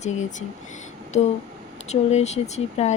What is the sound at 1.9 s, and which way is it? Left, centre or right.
Speech, left.